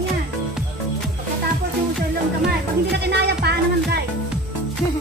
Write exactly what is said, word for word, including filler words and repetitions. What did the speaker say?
Yan. Pagkatapos yung sa ilong kamay. Pag hindi na kinaya, paa naman guys.